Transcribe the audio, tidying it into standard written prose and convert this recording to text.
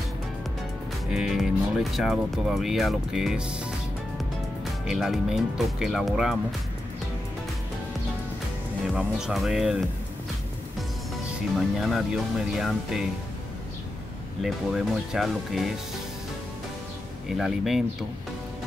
No le he echado todavía lo que es el alimento que elaboramos. Vamos a ver si mañana, Dios mediante, le podemos echar lo que es el alimento.